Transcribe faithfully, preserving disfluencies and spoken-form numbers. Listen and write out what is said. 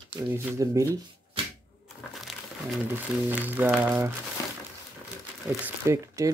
So this is the bill and this is the expected.